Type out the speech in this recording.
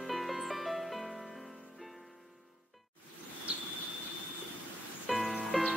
(no speech)